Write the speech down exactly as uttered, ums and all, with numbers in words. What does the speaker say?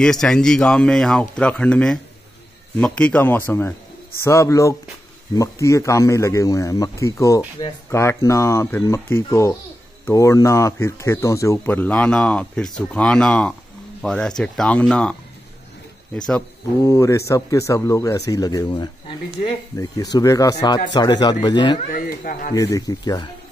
ये सैंजी गांव में, यहाँ उत्तराखंड में मक्की का मौसम है। सब लोग मक्की के काम में लगे हुए हैं। मक्की को काटना, फिर मक्की को तोड़ना, फिर खेतों से ऊपर लाना, फिर सुखाना और ऐसे टांगना, ये सब पूरे सब के सब लोग ऐसे ही लगे हुए हैं। देखिए सुबह का सात साढ़े सात बजे हैं। ये देखिए क्या है।